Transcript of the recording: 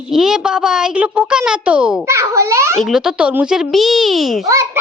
এ বাবা, এগুলো পোকা না তো, তাহলে? এগুলো তো তরমুজের বীজ।